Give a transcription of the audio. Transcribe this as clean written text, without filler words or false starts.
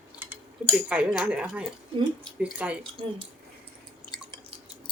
มีปีกไก่ด้วยนะเดี๋ยวเอาให้ อืม ปีกไก่ อืม